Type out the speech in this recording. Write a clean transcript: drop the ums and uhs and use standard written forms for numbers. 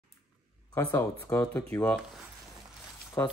傘を使うときは、傘